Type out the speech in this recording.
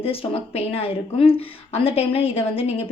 Stomach பெயினாக இருக்கும். அந்த டைமில் இதை வந்து நீங்கள்